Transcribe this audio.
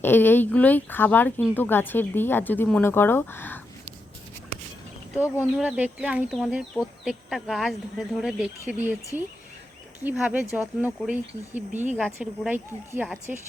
এইগুলোই খাবার কিন্তু গাছের দিই। আর যদি মনে করো তো বন্ধুরা দেখলে আমি তোমাদের প্রত্যেকটা গাছ ধরে ধরে দেখিয়ে দিয়েছি কিভাবে যত্ন করি, কি কি দিই, গাছের গোড়ায় কি কি আছে।